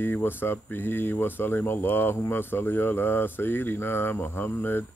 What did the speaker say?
Wa sahbihi wa sallim. Allahumma salli ala Sayyidina Muhammad.